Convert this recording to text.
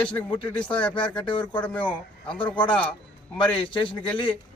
స్టేషన్కి ముట్టిస్తాం. ఎఫ్ఐఆర్ కట్టే వరకు కూడా మేము అందరం కూడా మరి స్టేషన్కి వెళ్ళి.